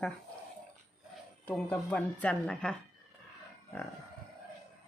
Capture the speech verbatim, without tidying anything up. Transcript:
ค่ะ ตรงกับวันจันทร์นะคะ อ่า